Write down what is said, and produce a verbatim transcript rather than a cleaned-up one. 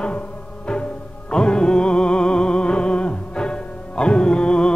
الله. الله.